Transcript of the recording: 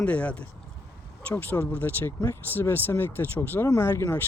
De hadi. Çok zor burada çekmek. Sizi beslemek de çok zor ama her gün akşam.